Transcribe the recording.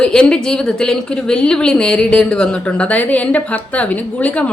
എൻ്റെ ജീവിതത്തിൽ എനിക്കൊരു വെല്ലുവിളി നേരിടേണ്ടി വന്നിട്ടുണ്ട്. അതായത് എൻ്റെ ഭർത്താവിന് ഗുളിക